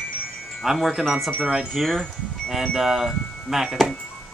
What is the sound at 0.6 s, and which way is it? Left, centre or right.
Speech, centre.